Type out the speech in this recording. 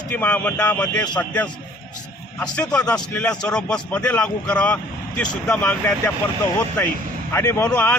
ST महामंडळामध्ये सध्या अस्तित्वात असलेल्या सर्व बसमध्ये लागू करावा, ती सुद्धा मागणी अद्यापर्यंत होत नाही. आणि म्हणून आज.